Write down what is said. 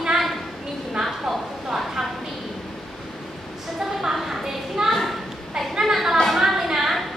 นั่นมีหิมะปกคลุมตลอดทั้งปี ฉันจะไปตามหาเจนที่นั่น แต่ที่นั่นอันตรายมากเลยนะ